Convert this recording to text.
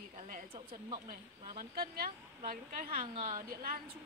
Cả lẻ chậu Trần Mộng này và bán cân nhá. Và cái cây hàng địa lan Trung.